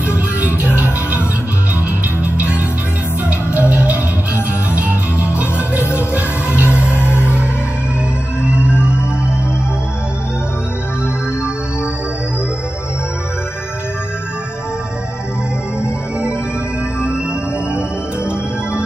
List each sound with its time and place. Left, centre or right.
0.0 s music: right
3.3 s music: right
6.9 s music: left
8.4 s music: right